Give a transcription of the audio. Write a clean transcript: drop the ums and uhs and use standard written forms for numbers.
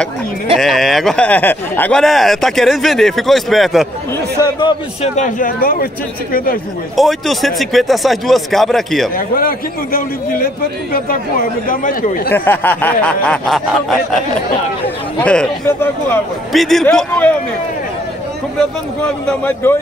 É, agora tá querendo vender, ficou esperto. Isso é 900, é 850 as duas. 850 essas duas cabras aqui, ó. É, agora aqui não dá um litro de leite, pode completar com água, dá mais dois. Pode completar com água. Pedindo eu não é, amigo. Completando com água, dá mais dois.